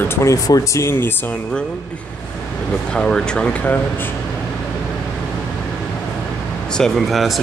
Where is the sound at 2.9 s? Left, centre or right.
Centre.